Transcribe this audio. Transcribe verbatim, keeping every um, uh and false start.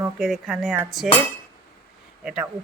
এখানে আছে এটা।